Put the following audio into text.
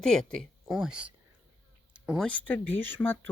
Де ти? Ось. Ось тобі шматок.